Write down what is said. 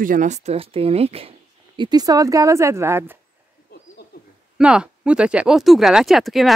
Ugyanaz történik. Itt is szaladgál az Edward. Na, mutatják. Ott ugrál, látjátok? Én